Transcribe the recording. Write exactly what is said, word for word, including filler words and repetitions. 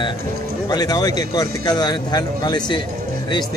Valita oikea kortti. Katsotaan nyt, hän valitsi risti.